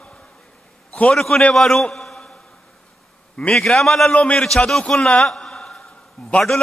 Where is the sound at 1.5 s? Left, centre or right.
Centre.